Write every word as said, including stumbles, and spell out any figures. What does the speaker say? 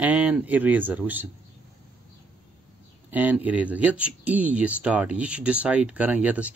An eraser, وٕچھ, این eraser, यत ई ये start, यह डिसाइड करान यतस।